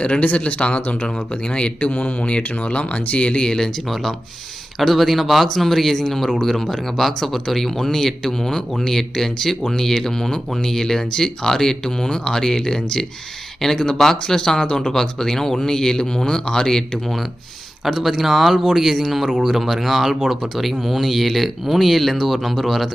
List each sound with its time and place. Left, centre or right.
0.0 s speech: left
1.0 s speech: left
4.8 s speech: centre
17.9 s speech: centre